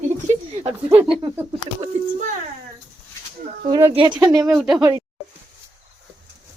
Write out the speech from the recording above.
দিয়েছি আর পুরো নেমে উঠে পড়েছি, পুরো গেটে নেমে উঠে পড়েছি।